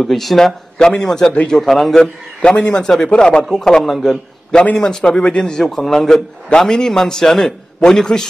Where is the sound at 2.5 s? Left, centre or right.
Left.